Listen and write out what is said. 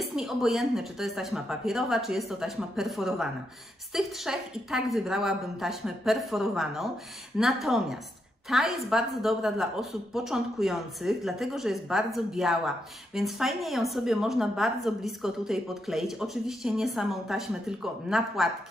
Jest mi obojętne, czy to jest taśma papierowa, czy jest to taśma perforowana. Z tych trzech i tak wybrałabym taśmę perforowaną. Natomiast ta jest bardzo dobra dla osób początkujących, dlatego że jest bardzo biała, więc fajnie ją sobie można bardzo blisko tutaj podkleić. Oczywiście nie samą taśmę, tylko nakładki.